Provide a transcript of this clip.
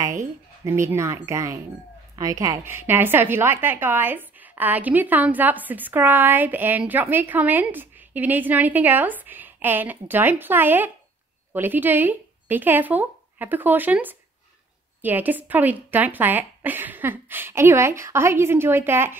The Midnight Game. Okay, now, so if you like that, guys, give me a thumbs up, subscribe, and drop me a comment if you need to know anything else. And don't play it. Well, if you do, be careful, have precautions. Yeah, just probably don't play it. Anyway, I hope you've enjoyed that.